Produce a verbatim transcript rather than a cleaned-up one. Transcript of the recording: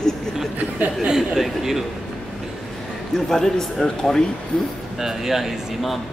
Thank you. Your father is a Qori too? Uh, yeah, he's Imam.